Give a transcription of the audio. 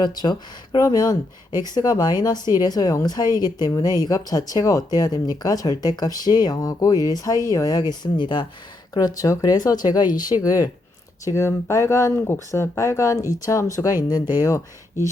그렇죠. 그러면 x가 마이너스 1에서 0 사이이기 때문에 이 값 자체가 어때야 됩니까? 절대값이 0하고 1 사이여야겠습니다. 그렇죠. 그래서 제가 이 식을 지금 빨간 곡선, 빨간 2차 함수가 있는데요. 이